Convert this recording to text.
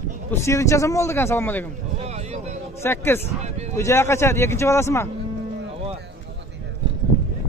Bu sigir necha so'm bo'ldi ekan? Assalomu alaykum. 8. O'jaga qachadi? Ikkinchi bolasimi?